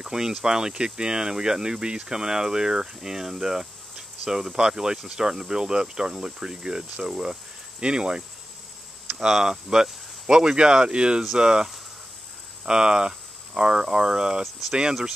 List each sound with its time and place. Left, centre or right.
0.0 s speech: right
4.6 s speech: right
9.3 s speech: centre